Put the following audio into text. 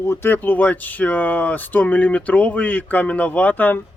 Утеплювач 100 мм, кам'яна вата.